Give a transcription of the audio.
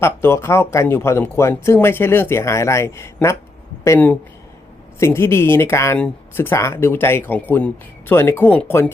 ปรับตัวเข้ากันอยู่พอสมควร ซึ่งไม่ใช่เรื่องเสียหายอะไร นับเป็น สิ่งที่ดีในการศึกษาดูใจของคุณ ส่วนในคู่ของคน